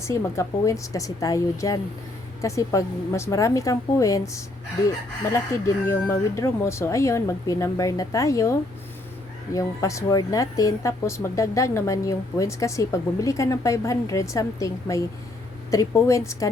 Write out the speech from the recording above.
Kasi magka-points kasi tayo dyan. Kasi pag mas marami kang points, di malaki din yung ma-withdraw mo. So ayun, mag-PIN number na tayo. Yung password natin, tapos magdagdag naman yung points kasi pag bumili ka ng 500 something, may 3 points ka.